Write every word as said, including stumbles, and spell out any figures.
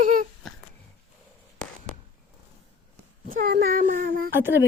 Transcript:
Tamam mama. Atla.